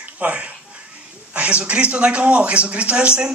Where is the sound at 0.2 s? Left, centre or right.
Right.